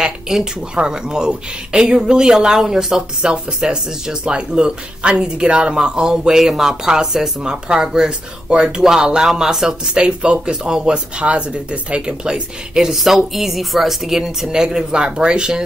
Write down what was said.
Into hermit mode, and you're really allowing yourself to self-assess. It's just like, look, I need to get out of my own way and my process and my progress, or do I allow myself to stay focused on what's positive that's taking place? It is so easy for us to get into negative vibrations.